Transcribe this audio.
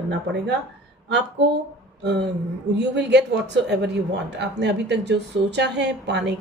करना पड़ेगा आपको। You will get whatsoever you want. आपने अभी तक जो सोचा है पाने।